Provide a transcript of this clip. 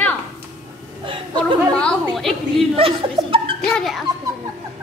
Her. Hvor du har meget hår, ikke lige noget i spidsen. Det her, det er spidserne.